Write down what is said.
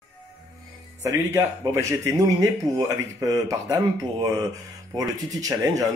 Salut les gars, bon bah j'ai été nominé par Dame pour le Titi Challenge, un